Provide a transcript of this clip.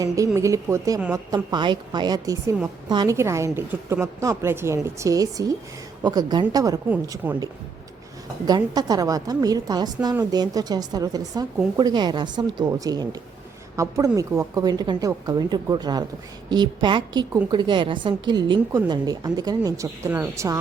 మిగిలిపోతే మొత్తం పాయకు పాయ తీసి మొత్తానికి రాయండి. జుట్టు మొత్తం అప్లై చేయండి. చేసి ఒక గంట వరకు ఉంచుకోండి. గంట తర్వాత మీరు తలస్నానం దేంతో చేస్తారో తెలుసా? కుంకుడుకాయ రసంతో చేయండి. అప్పుడు మీకు ఒక్క వెంట్రుకంటే ఒక్క వెంట్రుక కూడా రాదు. ఈ ప్యాక్కి కుంకుడుకాయ రసంకి లింక్ ఉందండి, అందుకని నేను చెప్తున్నాను.